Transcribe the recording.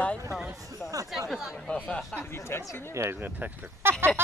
iPhone. Is he texting you? Yeah, he's gonna text her.